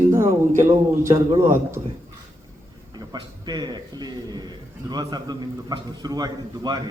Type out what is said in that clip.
ಕೆಲವು ವಿಚಾರಗಳು ಆಗ್ತವೆ. ಈಗ ಫಸ್ಟೇ ಆ್ಯಕ್ಚುಲಿ ಧ್ರುವ ಸರ್ದು ನಿಮ್ಮದು ಫಸ್ಟ್ ಶುರುವಾಗಿದ್ದು ದುಬಾರಿ.